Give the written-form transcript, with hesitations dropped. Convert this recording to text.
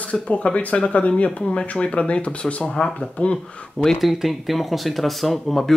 Que você, pô, acabei de sair da academia, pum, mete um whey pra dentro, absorção rápida, pum. O whey tem uma concentração, uma